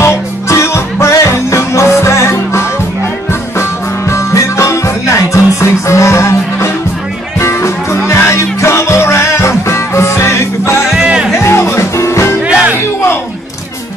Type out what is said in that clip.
To a brand new Mustang. It was 1969. So now you come around and say goodbye. Hell, you want.